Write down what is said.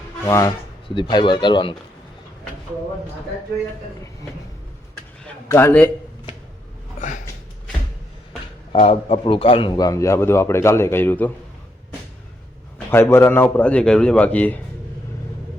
વાં સુધી ફાઈબર કરવાનું. કાલે આ આપણું કાલનું કામ છે. આ બધું આપણે કાલે કર્યું હતું. ફાઈબર આના ઉપર આજે કર્યું છે, બાકી.